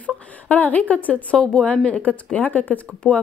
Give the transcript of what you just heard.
راه غير كتصوبوها هكا كتكبوها.